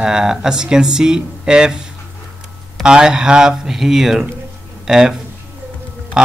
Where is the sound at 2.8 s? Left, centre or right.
Centre.